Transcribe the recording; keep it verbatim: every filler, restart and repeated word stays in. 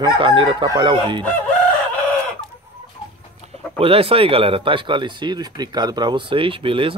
Vem um carneiro atrapalhar o vídeo. Pois é isso aí, galera. Tá esclarecido, explicado pra vocês, beleza?